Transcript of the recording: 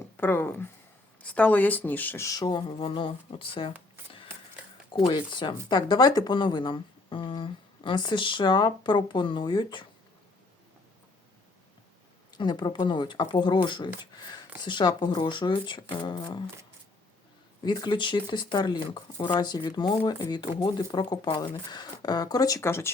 Стало ясніше, що воно оце коїться. Так, давайте по новинам. США пропонують, не пропонують, а погрожують. США погрожують відключити Starlink у разі відмови від угоди про копалини. Коротше кажучи,